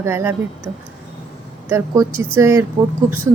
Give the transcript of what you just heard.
बघायला भेटतं. तर कोचीचं एअरपोर्ट खूप सुंदर.